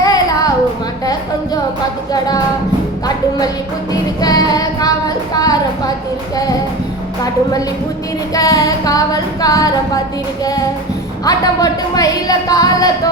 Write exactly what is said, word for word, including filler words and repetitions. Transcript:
Law மாட்ட கொஞ்சம் பாத்துக்கடா. காட்டு மல்லி பூத்திருக்க காவல்காரன் பார்த்திருக்க, காட்டு மல்லி பூத்திருக்க காவல்காரன் பார்த்திருக்க. ஆட்டம் போட்டு மயில கால.